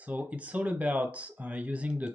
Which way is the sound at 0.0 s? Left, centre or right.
Right.